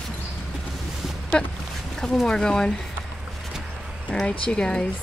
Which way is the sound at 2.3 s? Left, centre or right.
Centre.